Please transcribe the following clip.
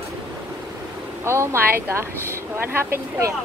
Oh my gosh. What happened, Kuya?